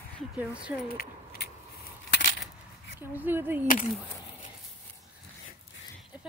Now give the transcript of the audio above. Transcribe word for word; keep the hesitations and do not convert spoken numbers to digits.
Okay, let's try it. Okay, let's do it the easy way. If